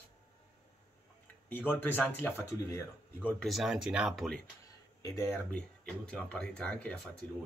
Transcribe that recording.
I gol pesanti li ha fatti Olivero, i gol pesanti Napoli e Derby e l'ultima partita anche li ha fatti lui.